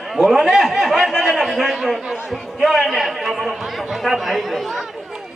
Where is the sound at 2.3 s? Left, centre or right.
Centre.